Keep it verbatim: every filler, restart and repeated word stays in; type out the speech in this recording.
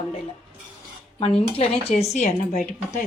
మన ఇంట్లోనే చేసి అన్న బయట పోతే.